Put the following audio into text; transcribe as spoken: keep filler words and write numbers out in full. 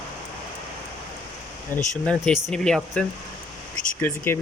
Yani şunların testini bile yaptım. Küçük gözükebilir.